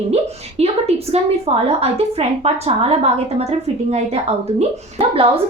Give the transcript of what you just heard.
ఈ యొక్క టిప్స్ కానీ మీరు ఫాలో అయితే ఫ్రంట్ పార్ట్ చాలా బాగా అయితే మాత్రం ఫిట్టింగ్ అయితే అవుతుంది. బ్లౌజ్.